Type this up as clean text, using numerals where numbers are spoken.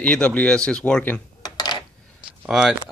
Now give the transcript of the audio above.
EWS is working. All right,